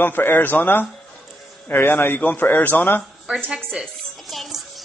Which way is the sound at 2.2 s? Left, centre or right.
Left.